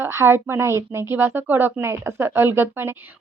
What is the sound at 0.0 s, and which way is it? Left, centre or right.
A woman's voice, right.